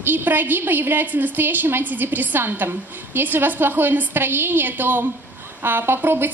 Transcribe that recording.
И прогибы являются настоящим антидепрессантом. Если у вас плохое настроение, то попробуйте.